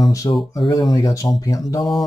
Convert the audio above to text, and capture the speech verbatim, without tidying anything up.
Um, so I really only got some painting done on.